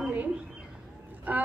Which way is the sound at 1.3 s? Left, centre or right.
Right.